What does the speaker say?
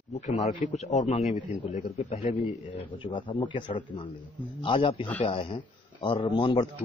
मुख्य मार्ग थी, कुछ और मांगे भी थी इनको लेकर के, पहले भी हो चुका था मुख्य सड़क की मांग लेकर। आज आप यहाँ पे आए हैं और मौन व्रत।